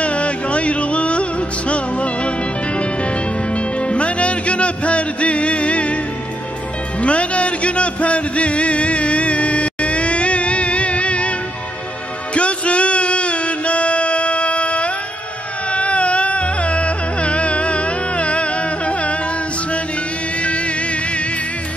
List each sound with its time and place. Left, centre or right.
0.0 s music: left
7.0 s music: left
12.4 s music: left
20.4 s motorboat: left